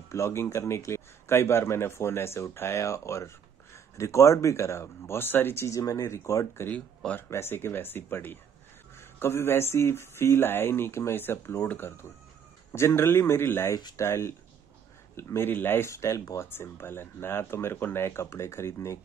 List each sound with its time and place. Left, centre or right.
0.1 s speech: left
15.9 s speech: left
16.4 s speech: left